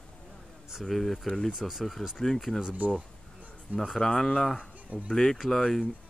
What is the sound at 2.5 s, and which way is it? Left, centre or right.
Speech, left.